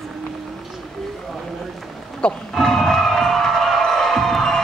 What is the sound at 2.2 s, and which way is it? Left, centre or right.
Speech, left.